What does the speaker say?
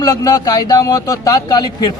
લગ્ન કાયદામાં તો તાત્કાલિક ફેરફાર.